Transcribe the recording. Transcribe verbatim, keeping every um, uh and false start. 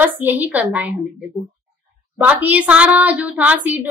बस यही करना है हमें। देखो बाकी ये सारा जो था सीड।